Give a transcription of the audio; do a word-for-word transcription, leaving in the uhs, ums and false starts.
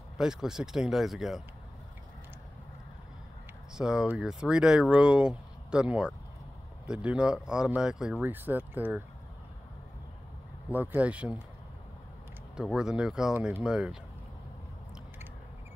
Basically sixteen days ago. So your three-day rule doesn't work. They do not automatically reset their location to where the new colony's moved.